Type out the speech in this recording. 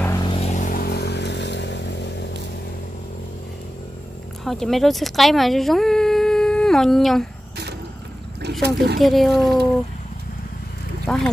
Họ chỉ mấy đôi cái mà giống mò nhung xong thì tiêu có.